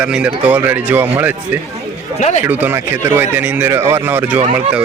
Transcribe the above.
અંદર તો ઓલરેડી જોવા મળે જ છે. ખેડૂતોના ખેતર હોય તેની અંદર અવારનવાર જોવા મળતા હોય.